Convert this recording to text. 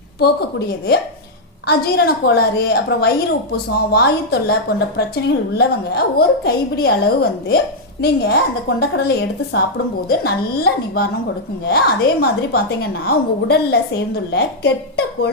போக்கக்கூடியது. அஜீரண கோளாறு, அப்புறம் வயிறு உப்புசம், வாயு தொல்லை போன்ற பிரச்சனைகள் உள்ளவங்க ஒரு கைப்பிடி அளவு வந்து நீங்கள் அந்த கொண்டக்கடலை எடுத்து சாப்பிடும்போது நல்ல நிவாரணம் கொடுக்குங்க. அதே மாதிரி பார்த்தீங்கன்னா உங்கள் உடலில் சேர்ந்துள்ள கெட்ட